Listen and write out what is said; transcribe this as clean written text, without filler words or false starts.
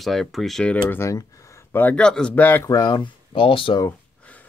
I appreciate everything. But I got this background also.